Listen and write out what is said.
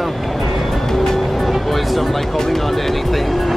The boys don't like holding on to anything.